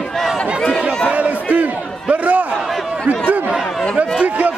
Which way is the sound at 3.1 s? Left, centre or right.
Right.